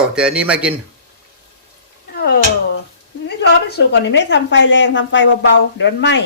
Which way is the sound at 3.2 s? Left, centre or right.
Left.